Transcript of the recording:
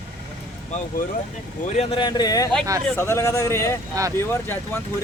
ಹೋರಿ ಅಂದ್ರೆ ಏನ್ರಿ, ಸದಲ್ಗದಾಗ್ರಿ ಪ್ಯೂರ್ ಜಾತಿವಂತ ಹೋರಿ.